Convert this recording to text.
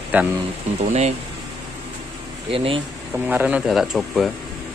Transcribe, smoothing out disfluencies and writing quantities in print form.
Dan tentunya ini kemarin udah tak coba.